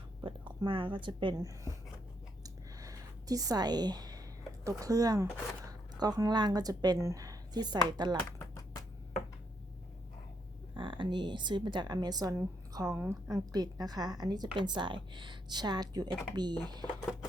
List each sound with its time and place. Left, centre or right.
0.2 s speech: centre
2.4 s a sound: centre
4.6 s speech: centre
8.2 s typing: centre
10.8 s a woman's voice: right